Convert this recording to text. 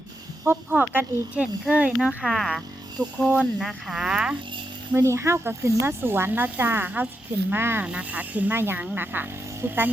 พบพ้อกันอีกเช่นเคยเนาะค่ะ ทุกคนนะคะ มื้อนี้เฮาก็ขึ้นมาสวนเนาะจ้า เฮาสิขึ้นมานะคะ ขึ้นมาหยังนะคะ สุกัญ